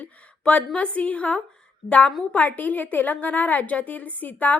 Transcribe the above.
पद्मसिंह दामू पाटील हे तेलंगणा राज्यातील सीता.